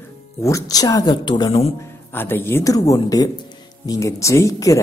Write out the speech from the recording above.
உற்சாகத்துடனும் அதை எதிர்கொண்டு நீங்க ஜெயிக்கிற.